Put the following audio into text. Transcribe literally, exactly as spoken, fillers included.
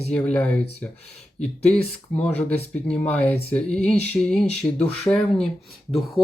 З'являються, і тиск, може, десь піднімається, і інші, і інші душевні, духовні.